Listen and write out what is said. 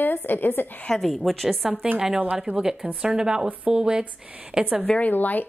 It isn't heavy, which is something I know a lot of people get concerned about with full wigs. It's a very light